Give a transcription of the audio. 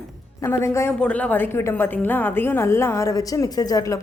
நம்ம வெங்காயம் பூண்டெல்லாம் வதக்கி விட்டோம் பார்த்தீங்களா, அதையும் நல்லா ஆற வச்சு மிக்சர் ஜாரில்.